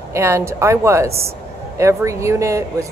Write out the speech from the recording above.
And I was. Every unit was